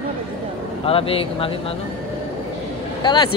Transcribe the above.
عربي ما في معلوم. خلاص.